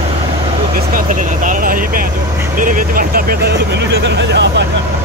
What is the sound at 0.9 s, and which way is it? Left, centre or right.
Vehicle, right.